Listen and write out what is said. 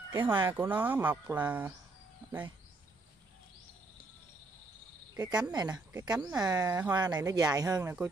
Cái hoa của nó mọc là đây. Cái cánh này nè, cái cánh hoa này nó dài hơn nè cô.